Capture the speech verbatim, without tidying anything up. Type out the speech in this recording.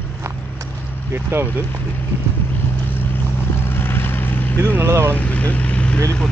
எட்டாவது. இதுவும் நல்லா தான் வளர்ந்துருக்கு. வேலி போட்டு.